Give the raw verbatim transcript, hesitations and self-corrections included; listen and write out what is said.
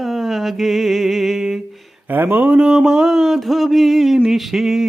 লাগে, এমন মাধবী নিশি।